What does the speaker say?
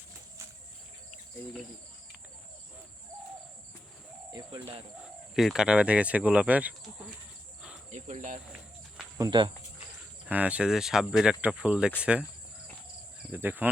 এদিকে এদিকে। এই ফুলটা আরো। কি কাটা বেঁধে গেছে গোলাপের? এই ফুলটা আর। কোনটা? হ্যাঁ, সে যে সাব্বির একটা ফুল দেখছে, দেখুন।